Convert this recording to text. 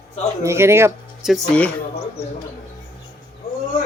มีแค่นี้ครับชุดสี